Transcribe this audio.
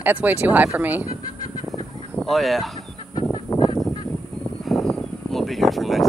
That's way too high for me. Oh yeah. We'll be here for the next